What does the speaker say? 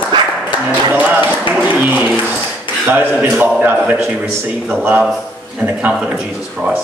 And for the last 40 years, those who have been locked up have actually received the love and the comfort of Jesus Christ.